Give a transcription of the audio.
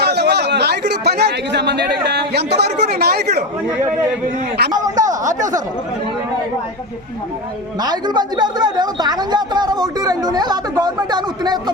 నాయకుడు పని ఎంతవరకు నాయకుడు అన్న ఉండాలి ఆఫీసర్లు. నాయకులు పంచి పెడుతున్నారు, ఏమో దానం చేస్తున్నారు ఒకటి రెండు, లేకపోతే గవర్నమెంట్ అని ఉత్తినే.